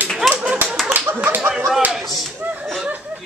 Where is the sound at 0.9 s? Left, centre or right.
Right.